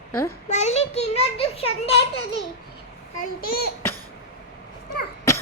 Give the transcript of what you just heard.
మళ్ళీ తినొద్దు, సండే అవుతుంది అంటే.